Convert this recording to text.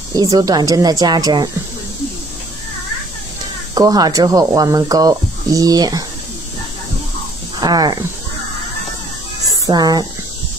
一组短针的加针，钩好之后，我们钩1、2、3。